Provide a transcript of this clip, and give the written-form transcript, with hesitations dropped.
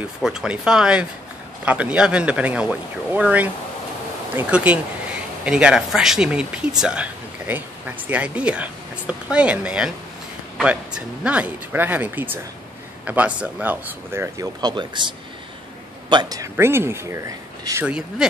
425, pop in the oven depending on what you're ordering and cooking, and you got a freshly made pizza. Okay, that's the idea. That's the plan, man. But tonight, we're not having pizza. I bought something else over there at the old Publix. But I'm bringing you here to show you this.